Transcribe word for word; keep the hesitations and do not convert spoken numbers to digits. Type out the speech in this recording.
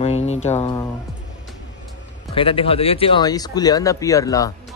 खै त देखाउँदा यो चाहिँ अँ स्कुल हो नि त पियर। ल।